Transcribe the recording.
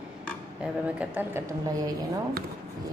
በመቀጠል ቅድም ላይ ያየነው።